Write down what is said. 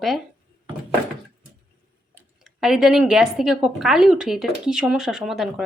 আর ইদানিং গ্যাস থেকে খুব কালি উঠে, এটার কি সমস্যা সমাধান করা।